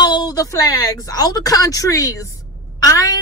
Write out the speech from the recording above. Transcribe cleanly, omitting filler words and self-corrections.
All the flags, all the countries. I